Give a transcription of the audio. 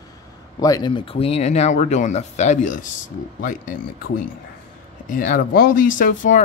Lightning McQueen, and now we're doing the Fabulous Lightning McQueen. And out of all these so far,